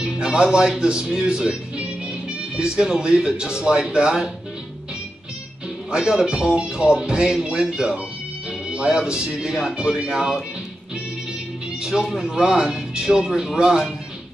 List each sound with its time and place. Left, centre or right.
0.0 s a man's voice: centre
5.9 s speech: centre
11.8 s speech: centre